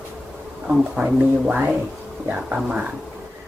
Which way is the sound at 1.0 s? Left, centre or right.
Right.